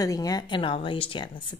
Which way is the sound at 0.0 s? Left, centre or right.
Centre.